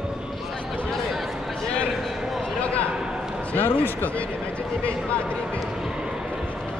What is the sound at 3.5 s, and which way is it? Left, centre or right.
Speech, left.